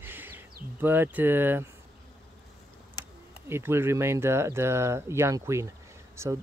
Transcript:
But it will remain the young queen. So.